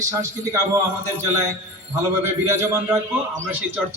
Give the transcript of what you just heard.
সাংস্কৃতিক আবহাওয়া আমাদের জেলায় ভালোভাবে বিরাজমান রাখবো। আমরা সেই চর্চা।